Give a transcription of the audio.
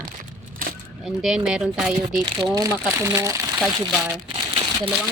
And then, meron tayo dito makapuno Fudgee Bar. Dalawang